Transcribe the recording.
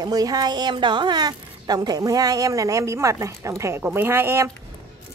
12 em đó ha. Tổng thể 12 em này là em bí mật này, tổng thể của 12 em.